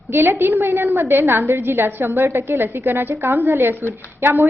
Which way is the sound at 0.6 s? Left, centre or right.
Right.